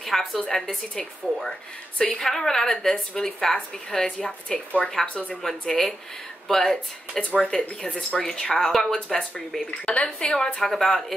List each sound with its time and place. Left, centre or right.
0.0 s speech: centre; by 5.4 s left
5.4 s speech: centre
10.7 s speech: centre